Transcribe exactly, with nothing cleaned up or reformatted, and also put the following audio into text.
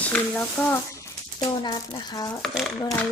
ชิ้นแล้วก็ โดนัทนะคะโดนัท